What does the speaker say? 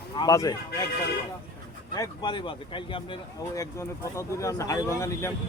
বাজে। একবারে বাজে, একবারে বাজে। কালকে আপনার একজনের কথা ধরে আমি হাড়ি ভাঙা নিলাম।